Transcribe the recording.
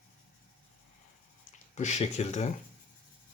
Bu şekilde.